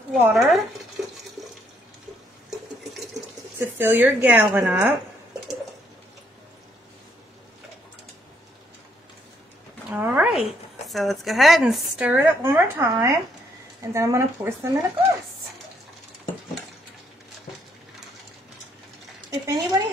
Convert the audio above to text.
Water to fill your gallon up. All right, so let's go ahead and stir it up one more time, and then I'm going to pour some in a glass. If anybody